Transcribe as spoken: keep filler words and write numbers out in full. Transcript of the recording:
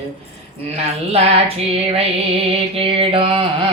நல்லாட்சி வைத்திடும்.